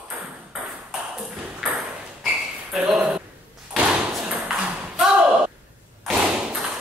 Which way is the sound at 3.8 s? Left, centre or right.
Right.